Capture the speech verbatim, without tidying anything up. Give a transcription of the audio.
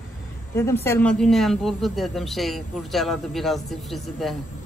Dedim Selma dünyen buldu dedim, şey kurcaladı biraz difrizi de.